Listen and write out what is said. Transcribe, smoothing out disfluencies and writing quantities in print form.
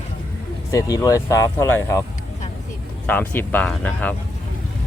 เศรษฐีรวยทรัพย์เท่าไหร่ครับ 30 30 บาทนะครับ